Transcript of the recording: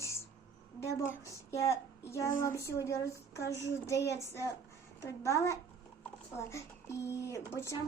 Почнемо. Я вам сьогодні розкажу, де я це придбала і почнемо.